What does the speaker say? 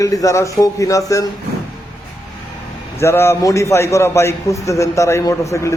যারা শৌখিন আছেন, যারা মডিফাই করা বাইক খুঁজতেছেন, তারা এই মোটরসাইকেলটি।